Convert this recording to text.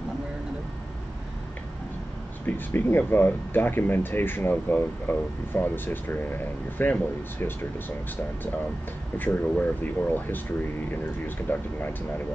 One way or another. Speaking of documentation of your father's history and your family's history to some extent, I'm sure you're aware of the oral history interviews conducted in 1991.